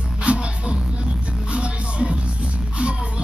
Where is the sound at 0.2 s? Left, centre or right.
Right.